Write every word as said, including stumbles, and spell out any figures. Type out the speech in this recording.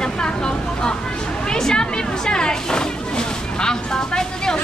两百块哦，冰箱冰不下来。啊？保费是六。